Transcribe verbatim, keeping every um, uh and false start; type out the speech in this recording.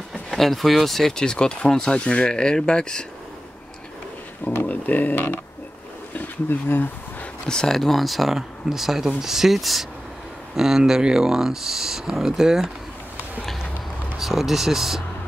And for your safety, it's got front side and rear airbags over there. The, the side ones are on the side of the seats, and the rear ones are there. So this is